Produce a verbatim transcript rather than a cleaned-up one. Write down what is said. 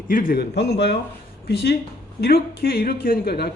이렇게 되거든. 방금 봐요. 빛이 이렇게 이렇게 하니까.